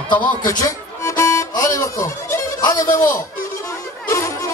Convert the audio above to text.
Tamam küçük. Hadi bakalım. Hadi Memo.